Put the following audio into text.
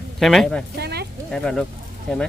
ใช่ไหม ใช่ป่ะ ใช่ไหม ใช่ป่ะลูกใช่ไหม